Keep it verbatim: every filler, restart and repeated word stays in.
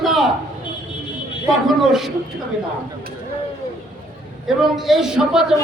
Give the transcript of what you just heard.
না, কখনো সুদ খাবে না। এবং এই শপথ।